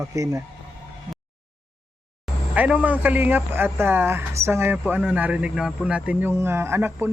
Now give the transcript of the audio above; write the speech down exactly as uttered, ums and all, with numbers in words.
Okay na. Ay no, mga kalingap, at ah, sa ngayon po ano, narinig naman po natin yung ah, anak po.